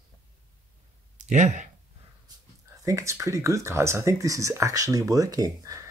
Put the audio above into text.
Yeah, I think it's pretty good, guys. I think this is actually working.